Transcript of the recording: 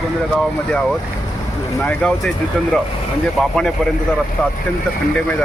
जुचंद्र गावामध्ये आहोत. नायगाव ते जुचंद्र म्हणजे बापाण्यापर्यंतचा रस्ता अत्यंत खंडेमय.